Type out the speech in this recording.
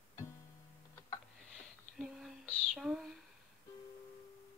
Anyone strong?